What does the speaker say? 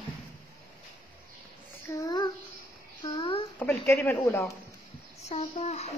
قبل الكلمة الأولى. صباح.